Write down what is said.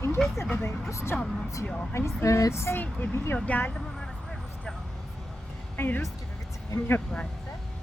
İngilizce de değil, Rusça anlatıyor. Hani senin şey biliyor, geldim ona mesela Rusça anlatıyor. Hani Rus gibi bir tipim yok bence.